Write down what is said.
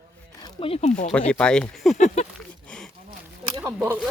ไม่ยอมบอก พอสิไป ไม่ยอมบอกเลย